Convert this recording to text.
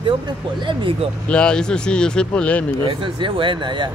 Este hombre es polémico. Claro, eso sí, yo soy polémico. Eso sí es buena, ya.